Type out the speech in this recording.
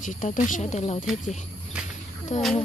Chỉ tao tôi sẽ để lâu thế chị. Tôi.